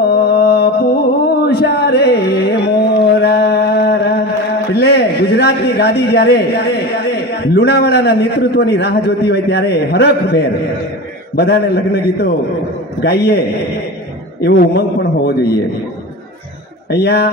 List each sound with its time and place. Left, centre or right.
0.0 s mantra: left
4.7 s a man's voice: left
14.4 s a man's voice: left
16.9 s a man's voice: left